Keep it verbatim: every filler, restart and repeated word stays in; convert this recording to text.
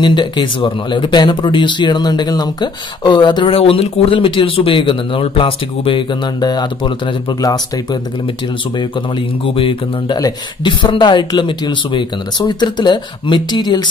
പെന്നിന്റെ case പറഞ്ഞു അല്ലെ. ഒരു പേന പ്രൊഡ്യൂസ് ചെയ്യണമെന്നുണ്ടെങ്കിൽ നമുക്ക് അതിലൂടെ ഒന്നിൽ കൂടുതൽ മെറ്റീരിയൽസ് ഉപയോഗിക്കുന്നുണ്ട്. നമ്മൾ പ്ലാസ്റ്റിക് ഉപയോഗിക്കുന്നുണ്ട്, അതുപോലെ തന്നെ ചിലപ്പോൾ ഗ്ലാസ് ടൈപ്പ് എന്തെങ്കിലും മെറ്റീരിയൽസ് ഉപയോഗിക്കും, നമ്മൾ ഇങ്ക് ഉപയോഗിക്കുന്നുണ്ട് അല്ലെ, ഡിഫറെന്റ് ആയിട്ടുള്ള മെറ്റീരിയൽസ് ഉപയോഗിക്കുന്നുണ്ട്. സോ ഇത്തരത്തിൽ മെറ്റീരിയൽസ്.